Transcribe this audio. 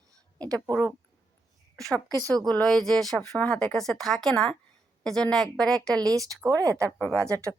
এটা পুরো সব কিছুগুলোই যে সবসময় হাতের কাছে থাকে না, এজন্য একবারে একটা লিস্ট করে তারপর বাজারটা।